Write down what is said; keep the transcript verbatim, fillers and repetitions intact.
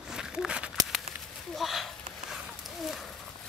哇！